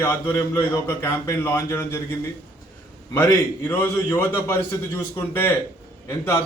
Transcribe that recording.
ఆధ్వర్యంలో ఇది ఒక క్యాంపెయిన్ లాంచ్ చేయడం జరిగింది. మరి ఈరోజు యువత పరిస్థితి చూసుకుంటే ఎంత.